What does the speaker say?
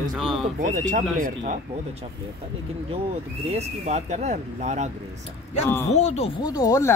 वो तो बहुत अच्छा प्लेयर था, बहुत अच्छा प्लेयर था, लेकिन जो ग्रेस की बात कर रहा है, लारा ग्रेस है यार, वो तो और।